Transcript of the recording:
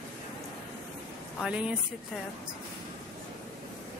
Olhem esse teto.